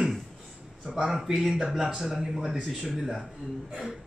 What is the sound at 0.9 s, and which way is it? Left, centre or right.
Speech, centre.